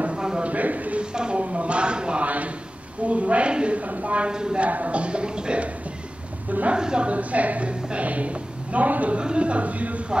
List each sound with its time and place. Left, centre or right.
0.1 s a sound: right
0.5 s a sound: right
1.1 s a man's voice: right
2.2 s a sound: right
3.1 s a woman's voice: right
4.3 s a man's voice: centre
4.6 s a woman's voice: right
6.7 s a man's voice: right
7.1 s a woman's voice: right
9.2 s a woman's voice: right